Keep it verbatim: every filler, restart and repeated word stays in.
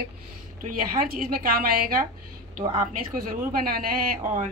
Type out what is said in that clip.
तो ये हर चीज़ में काम आएगा, तो आपने इसको ज़रूर बनाना है। और।